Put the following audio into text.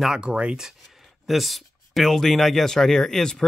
Not great. This building, I guess, right here is pretty.